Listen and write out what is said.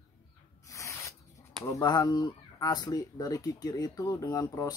Kalau bahan asli dari kikir itu dengan proses.